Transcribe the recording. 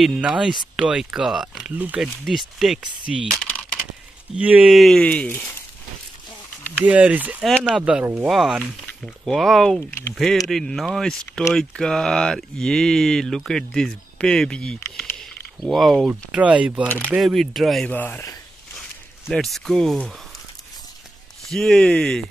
Nice toy car. Look at this taxi. Yay! There is another one. Wow, very nice toy car. Yeah, look at this baby. Wow, driver, baby driver. Let's go. Yeah.